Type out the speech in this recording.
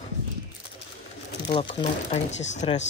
Блокнот антистресс.